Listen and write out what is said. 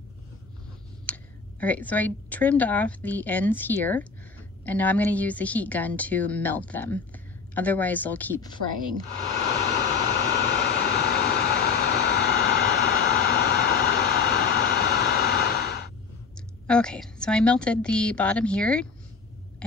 All right, so I trimmed off the ends here, and now I'm going to use the heat gun to melt them. Otherwise, they'll keep fraying. Okay, so I melted the bottom here.